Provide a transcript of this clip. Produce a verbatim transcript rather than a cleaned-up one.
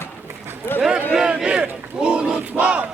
Depremi unutma.